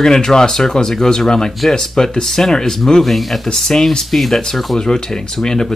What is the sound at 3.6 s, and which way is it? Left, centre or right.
Speech, centre.